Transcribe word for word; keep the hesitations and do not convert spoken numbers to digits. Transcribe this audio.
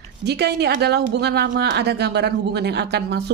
Jika ini adalah hubungan lama, ada gambaran hubungan yang akan masuk.